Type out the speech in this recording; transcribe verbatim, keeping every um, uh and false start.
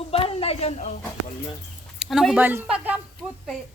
Hubal na yun, oh. Anong hubal? May bagang puti.